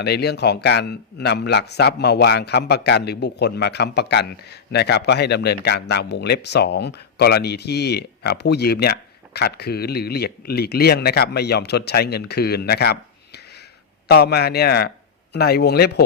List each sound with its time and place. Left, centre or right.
0.0 s a man's voice: left